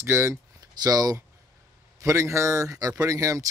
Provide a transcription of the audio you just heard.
Good. So putting her or putting him